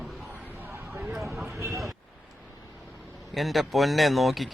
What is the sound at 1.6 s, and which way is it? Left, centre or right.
Vehicle, right.